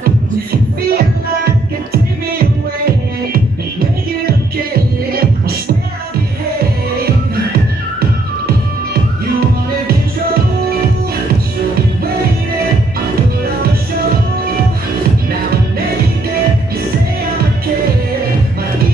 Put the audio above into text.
If you feel like it, take me away and make it okay. I swear I'll behave. You wanted control, so we waited. I put on a show. Now I'm naked. You say I'm a kid. My